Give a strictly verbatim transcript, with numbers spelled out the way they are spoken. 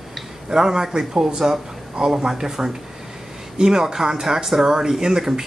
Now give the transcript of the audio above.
It automatically pulls up all of my different email contacts that are already in the computer.